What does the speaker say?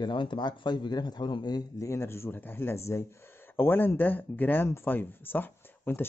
لو انت معاك 5 جرام هتحولهم إيه ل energy joule، هتحلها إزاي؟ اولا ده جرام 5 صح؟ وانت.